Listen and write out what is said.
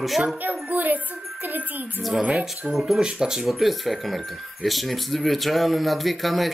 Łapkę w górę, subskrypcji, dzwoneczku. Tu musisz patrzeć, bo tu jest twoja kamerka. Jeszcze nie przyzwyczajony na dwie kamerki.